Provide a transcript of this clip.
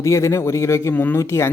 പുതിയതിന് ഒരു കിലോയ്ക്ക് 305.